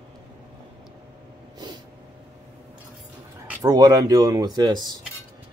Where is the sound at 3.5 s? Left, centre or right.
Centre.